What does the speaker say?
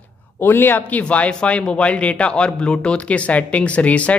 Only आपकी wifi, mobile data और Bluetooth की सेटिंग्स रीसेट।